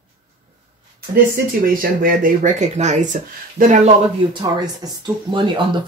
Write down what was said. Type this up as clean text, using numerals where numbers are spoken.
This situation where they recognize that a lot of you Taurus has took money on the